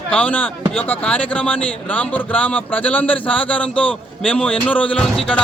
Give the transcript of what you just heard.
కావున ఈ యొక్క కార్యక్రమాన్ని రాంపూర్ గ్రామ ప్రజలందరి సహకారంతో మేము ఎన్నో రోజుల నుంచి ఇక్కడ.